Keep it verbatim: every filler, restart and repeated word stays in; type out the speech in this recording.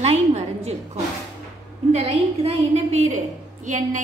Line வரைஞ்சிருக்கோம். இந்த லைனுக்கு தான் என்ன பேரு? என்ஐ.